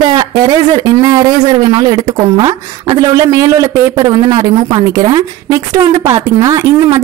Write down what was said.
Eraser, என்ன eraser வேணாலும் எடுத்துக்கோங்க. அதில் உள்ள மேலே உள்ள பேப்பரை வந்து நான் ரிமூவ் பண்ணிக்கிறேன். நெக்ஸ்ட் வந்து பார்த்தீங்கன்னா இந்த மாதிரி.